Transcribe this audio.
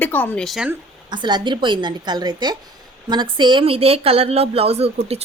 Combination అసలు అదిరిపోయిందండి colour అయితే. మనకు సేమ్ ఇదే కలర్లో బ్లౌజ్.